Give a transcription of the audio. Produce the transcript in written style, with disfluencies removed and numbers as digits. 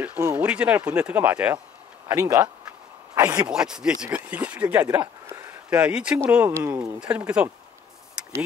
오리지널 본네트가 맞아요. 아닌가? 아, 이게 뭐가 중요해 지금. 이게 중요한 게 아니라, 자, 이 친구는 차주분께서.